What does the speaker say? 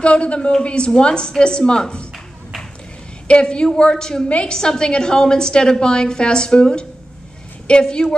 Go to the movies once this month, if you were to make something at home instead of buying fast food, if you were